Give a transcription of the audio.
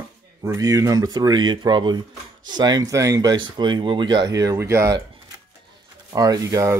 Review number 3, it probably same thing basically. What we got here, we got, all right, you guys.